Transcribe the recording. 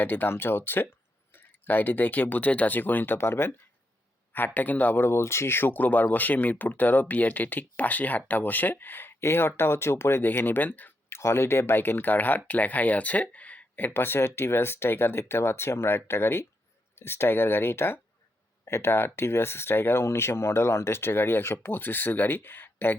গাড়িটির দাম চা হচ্ছে। গাড়িটি দেখে বুঝে যাচাই করে নিতে পারবেন। হাটটা কিন্তু আবারও বলছি, শুক্রবার বসে, মিরপুর 13 বিআরটি ঠিক পাশে হাটটা বসে। এই হাটটা হচ্ছে উপরে দেখে নেবেন, holiday bike and কার হাট লেখাই আছে। এর পাশে টিভিএস স্ট্রাইকার দেখতে পাচ্ছি আমরা একটা গাড়ি, স্ট্রাইকার গাড়ি এটা। এটা টিভিএস স্ট্রাইকার 19-এর মডেল, অনটেস্টের গাড়ি, 125-এর গাড়ি। ট্যাক্স।